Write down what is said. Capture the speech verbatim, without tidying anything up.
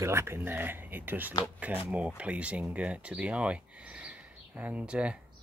Overlapping there, it does look uh, more pleasing uh, to the eye. And uh,